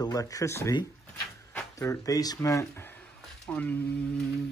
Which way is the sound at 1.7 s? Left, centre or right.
Left.